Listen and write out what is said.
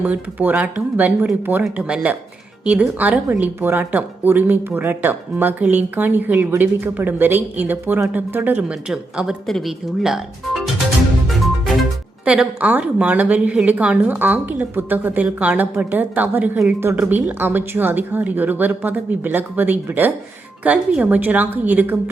மீட்பு போராட்டம் வன்முறை போராட்டம் அல்ல, இது அறவழி போராட்டம், உரிமை போராட்டம். மக்களின் காணிகள் விடுவிக்கப்படும் வரை இந்த போராட்டம் தொடரும் என்றும் அவர் தெரிவித்துள்ளார். தரம் 6 மாணவர்களுக்கான ஆங்கில புத்தகத்தில் காணப்பட்ட தவறுகள் தொடர்பில் அமைச்சு அதிகாரியொருவர் பதவி விலகுவதை விட கல்வி அமைச்சராக இருக்கும்.